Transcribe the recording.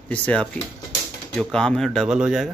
जिससे आपकी जो काम है डबल हो जाएगा।